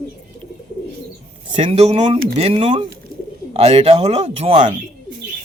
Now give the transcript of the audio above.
সিন্দুক নুন, বিন নুন, আর এটা হলো জোয়ান।